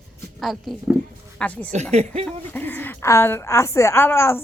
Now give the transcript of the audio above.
আর কি, আর কিছু না। আর আছে, আরো আছে।